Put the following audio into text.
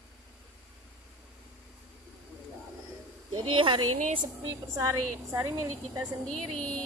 Jadi hari ini sepi Persari. Persari milik kita sendiri.